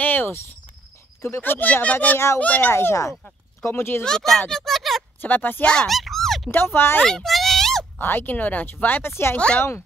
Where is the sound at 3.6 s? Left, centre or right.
Left.